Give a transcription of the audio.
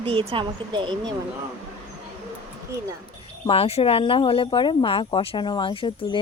দিয়েছে, আমাকে দেয়নি। মানে কি না, মাংস রান্না হলে পরে মা কষানো মাংস তুলে।